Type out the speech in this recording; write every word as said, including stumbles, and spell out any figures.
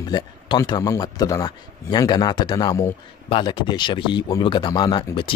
Le tontana man matadana nyanga na ta dana mo ba la kide sharhi wa mi baga damana ngbeti.